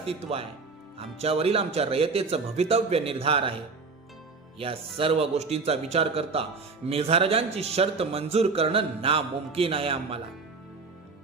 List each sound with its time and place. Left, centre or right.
0.0 s a man's voice: centre
4.5 s a man's voice: centre